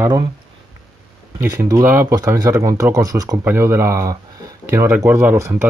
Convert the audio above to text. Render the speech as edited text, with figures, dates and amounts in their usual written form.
Y sin duda, pues también se reencontró con sus compañeros de la, quien no recuerda, a los centrales.